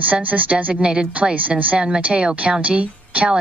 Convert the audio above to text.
Census-designated place in San Mateo County, California.